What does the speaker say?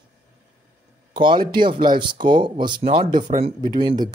Quality of life score was not different between the